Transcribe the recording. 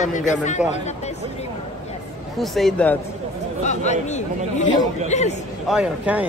Mon gars, même pas. Who said that? Me. You? Yes. Oh, you're kind.